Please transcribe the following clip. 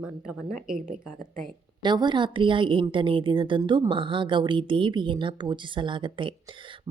ಮಂತ್ರವನ್ನು ಹೇಳ್ಬೇಕಾಗತ್ತೆ. ನವರಾತ್ರಿಯ 8ನೇ ದಿನದಂದು ಮಹಾಗೌರಿ ದೇವಿಯನ್ನು ಪೂಜಿಸಲಾಗುತ್ತೆ.